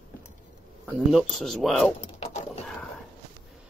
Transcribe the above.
And the nuts as well.